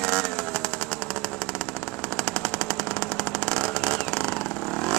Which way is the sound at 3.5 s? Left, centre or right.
Centre.